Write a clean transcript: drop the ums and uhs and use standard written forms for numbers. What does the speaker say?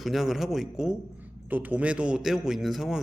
분양을 하고 있고 또 도매도 떼우고 있는 상황.